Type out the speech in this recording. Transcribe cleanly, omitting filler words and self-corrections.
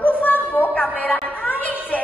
Por favor, Caveira. Ai,